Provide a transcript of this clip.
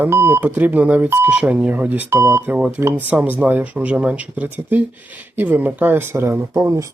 Не потрібно навіть з кишені його діставати. От він сам знає, що вже менше 30, і вимикає сирену повністю.